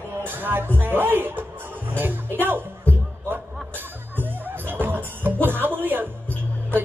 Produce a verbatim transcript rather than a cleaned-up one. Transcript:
ขาด เฮ้ย ไอ้เด้า กูถามมึงหรือยัง